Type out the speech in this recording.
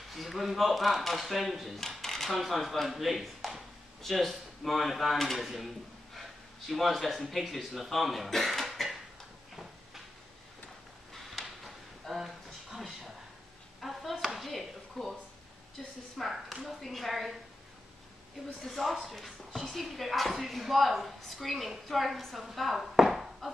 She's been brought back by strangers, sometimes by the police. Just minor vandalism. She once let some pigs loose on the farm near us. Did you punish her? At first we did, of course. Just a smack, nothing very... It was disastrous. She seemed to go absolutely wild, screaming, throwing herself about.